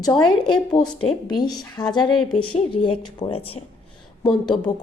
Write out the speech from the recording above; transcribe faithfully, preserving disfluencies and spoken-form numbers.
জয়ের এ পোস্টে বিশ হাজারের বেশি রিয়েক্ট পড়েছে। মন্তব্য।